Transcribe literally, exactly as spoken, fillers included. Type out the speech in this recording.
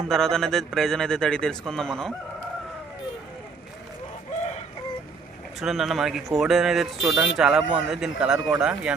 తర్వాత అనేది ప్రైజ్ అనేది అడిగి తెలుసుకుందాం మనం. చూడండి అన్న, మనకి కోడి అనేది చూడడానికి చాలా బాగుంది. దీని కలర్ కూడా.